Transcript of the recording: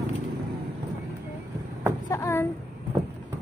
Saan?